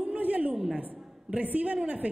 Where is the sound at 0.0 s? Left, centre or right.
Right.